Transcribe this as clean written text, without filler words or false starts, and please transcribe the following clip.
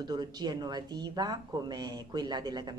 Metodologia innovativa come quella della